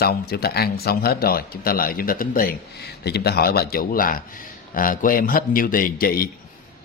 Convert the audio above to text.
Xong chúng ta ăn xong hết rồi, chúng ta lại chúng ta tính tiền thì chúng ta hỏi bà chủ là của em hết nhiêu tiền chị?